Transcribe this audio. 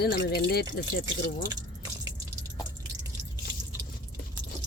நம்ம வெந்தயத்தை சேர்த்துக்கிடுவோம்.